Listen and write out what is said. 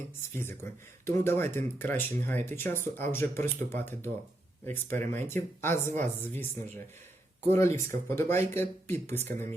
З фізикою. Тому давайте краще не гаяти часу, а вже приступати до експериментів. А з вас, звісно ж, королівська вподобайка, підписка на мій.